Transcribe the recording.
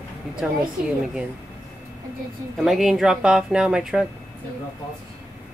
You tell me to see him again. Am I getting dropped off now, my truck? Yeah, drop off.